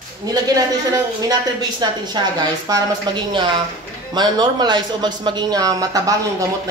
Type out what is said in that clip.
Nilagyan natin siya ng, minatre base natin siya guys para mas maging ma-normalize o mas maging matabang yung gamot na.